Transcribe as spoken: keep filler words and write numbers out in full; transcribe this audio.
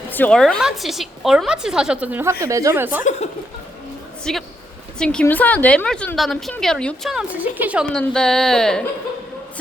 지금 얼마치 시, 얼마치 사셨죠 지금 학교 매점에서? 지금 지금 김서연 뇌물 준다는 핑계로 육천 원치 시키셨는데.